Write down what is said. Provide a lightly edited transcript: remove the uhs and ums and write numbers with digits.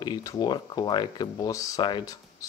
It works like a both side.